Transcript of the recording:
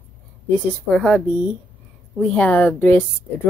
This is for hubby. We have this.